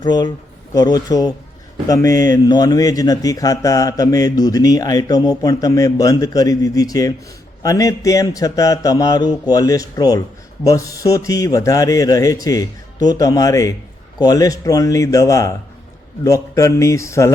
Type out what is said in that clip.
Control કરો છો, તમે નોનવેજ નથી ખાતા, તમે દૂધની આઇટમો પણ તમે બંધ કરી દીધી છે અને તેમ છતાં તમારું કોલેસ્ટ્રોલ 200થી વધારે રહે છે, તો તમારે કોલેસ્ટ્રોલની દવા ડૉક્ટરની સલાહ.